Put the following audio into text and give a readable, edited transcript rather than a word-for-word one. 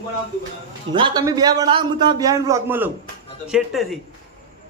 ના, તમે બે બનાવો, હું તમે બે બ્લોગમાં લઉં શેઠેથી.